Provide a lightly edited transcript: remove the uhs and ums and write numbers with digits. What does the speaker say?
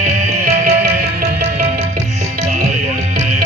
(no speech)